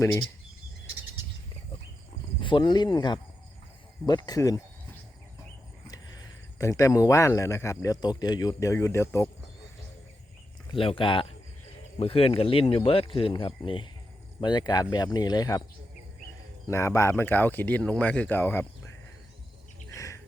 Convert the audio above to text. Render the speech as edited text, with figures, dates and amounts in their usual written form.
มื้อนี้ ฝนรินครับ เบิดคืน ตั้งแต่มื้อวานแล้วนะครับ เดี๋ยวตกเดี๋ยวหยุดเดี๋ยวหยุดเดี๋ยวตก แล้วก็มื้อคืนก็รินอยู่เบิดคืนครับ นี่ บรรยากาศแบบนี้เลยครับ หน้าบ้านมันก็เอาขี้ดินลงมาคือเก่าครับ